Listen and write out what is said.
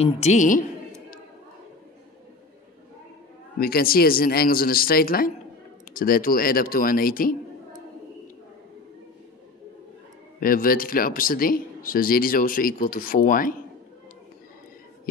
In D, we can see as in angles in a straight line, so that will add up to 180. We have vertically opposite there, so Z is also equal to 4y.